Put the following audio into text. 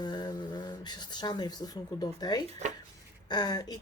siostrzanej w stosunku do tej. I